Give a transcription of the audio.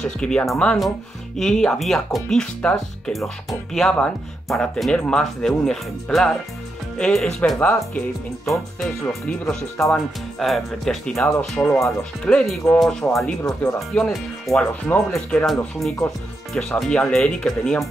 Se escribían a mano y había copistas que los copiaban para tener más de un ejemplar. Es verdad que entonces los libros estaban destinados solo a los clérigos o a libros de oraciones o a los nobles, que eran los únicos que sabían leer y que tenían